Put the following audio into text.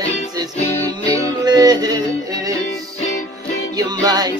Is meaningless. You might.